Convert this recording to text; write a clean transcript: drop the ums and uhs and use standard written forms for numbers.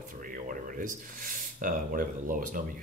3 or whatever it is, whatever the lowest number you